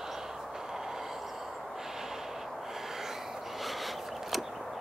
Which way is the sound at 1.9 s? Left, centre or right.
Centre.